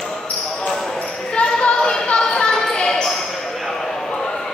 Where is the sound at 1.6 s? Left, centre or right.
Centre.